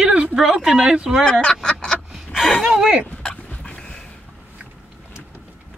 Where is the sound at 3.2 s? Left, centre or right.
Centre.